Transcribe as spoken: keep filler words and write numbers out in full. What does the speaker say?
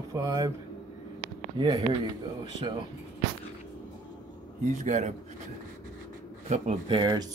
Five. Yeah, here you go. So he's got a couple of pairs.